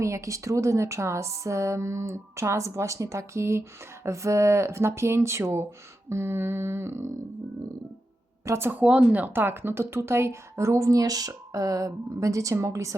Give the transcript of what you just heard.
Jakiś trudny czas, czas właśnie taki w napięciu, pracochłonny, o tak, no to tutaj również będziecie mogli sobie.